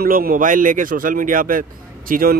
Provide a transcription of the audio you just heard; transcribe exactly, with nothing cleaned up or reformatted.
लोग मोबाइल लेके social media पे चीज़ों।